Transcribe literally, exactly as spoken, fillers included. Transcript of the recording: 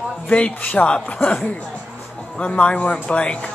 Vape shop. My mind went blank.